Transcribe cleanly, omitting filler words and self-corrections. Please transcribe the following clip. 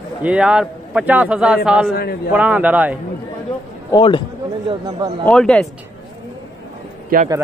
ये यार 50,000 साल पुराना दरा है, ओल्डेस्ट। क्या कर रहा है?